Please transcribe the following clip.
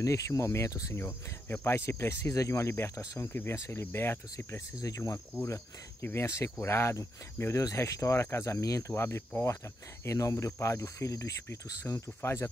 Neste momento, Senhor, meu Pai, se precisa de uma libertação, que venha ser liberto, se precisa de uma cura, que venha ser curado. Meu Deus, restaura casamento, abre porta, em nome do Pai, do Filho e do Espírito Santo, faz a